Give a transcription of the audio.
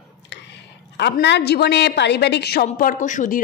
আপনার জীবনে পারিবারিক সম্পর্ক সুদৃঢ়।